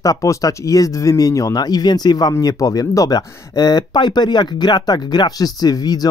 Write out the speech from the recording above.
Ta postać jest wymieniona i więcej wam nie powiem. Dobra, Piper jak gra, tak gra, wszyscy widzą.